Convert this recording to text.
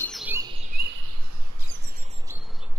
(no speech)